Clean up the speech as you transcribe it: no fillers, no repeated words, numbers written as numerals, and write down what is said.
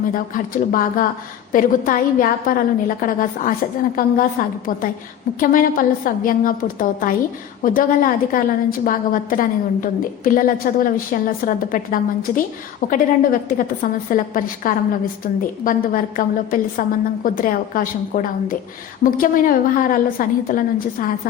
మీద ఖర్చులు బాగా పెరుగుతాయి. వ్యాపారాలు నిలకడగా ఆశాజనకంగా సాగిపోతాయి. ముఖ్యమైన పనులు సవ్యంగా పూర్తవుతాయి. ఉద్యోగాల అధికారుల నుంచి బాగా ఒత్తిడి అనేది ఉంటుంది. పిల్లల చదువుల విషయంలో శ్రద్ధ పెట్టడం మంచిది. 1-2 వ్యక్తిగత సమస్యలకు పరిష్కారం లభిస్తుంది. బంధువర్గంలో పెళ్లి సంబంధం కుదిరే అవకాశం కూడా ఉంది. ముఖ్యమైన వ్యవహారాల్లో సన్నిహితుల నుంచి సహాయ.